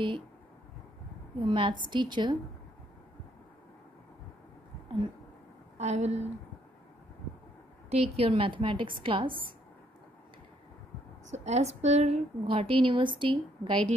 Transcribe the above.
Your maths teacher, and I will take your mathematics class. So as per Gauhati University guidelines,